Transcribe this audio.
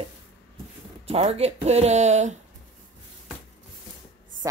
Target put a